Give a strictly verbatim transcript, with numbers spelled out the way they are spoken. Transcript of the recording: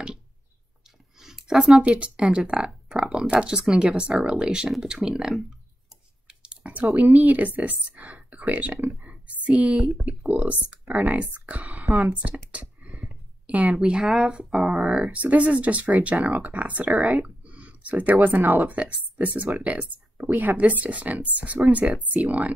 So that's not the end of that problem. That's just gonna give us our relation between them. So what we need is this equation. C equals our nice constant. And we have our, so this is just for a general capacitor, right? So if there wasn't all of this, this is what it is. But we have this distance, so we're gonna say that's C one.